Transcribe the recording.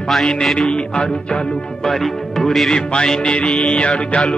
Refinery আৰু জালুকবাৰী, গুৰি refinery আৰু জালুক।